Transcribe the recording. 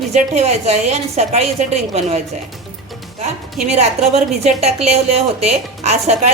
भिजत ठेवायचं आहे आणि सकाळी याचं ड्रिंक बनवायचं आहे. का हे मी रात्रभर भिजत टाकलेले होते. आज सकाळी.